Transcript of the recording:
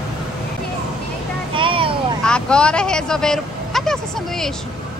É, ué. Agora resolveram... Cadê o seu sanduíche?